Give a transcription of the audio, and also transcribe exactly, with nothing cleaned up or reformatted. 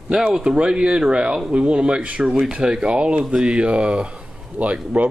Now with the radiator out, we want to make sure we take all of the uh, like rubber.